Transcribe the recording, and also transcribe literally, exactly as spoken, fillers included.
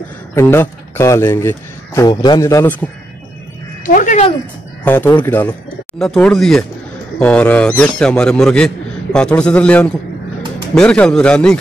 अंडा खा लेंगे। तो रेहान जी डालो उसको, तोड़ के डालो। हाँ तोड़ के डालो। अंडा तोड़ दिए और देखते हैं हमारे मुर्गे। हाँ थोड़ा सा इधर ले उनको, मेरे ख्याल में रेहान नहीं।